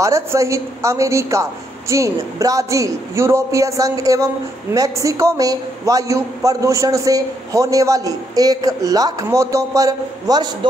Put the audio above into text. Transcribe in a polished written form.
भारत सहित अमेरिका, चीन, ब्राजील, यूरोपीय संघ एवं मैक्सिको में वायु प्रदूषण से होने वाली 1 लाख मौतों पर वर्ष।